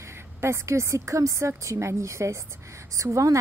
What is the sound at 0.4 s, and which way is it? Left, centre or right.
Speech, right.